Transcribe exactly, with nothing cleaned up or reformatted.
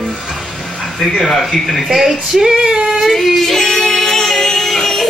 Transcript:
I'm thinking about keeping a kid. Say cheese! Cheese!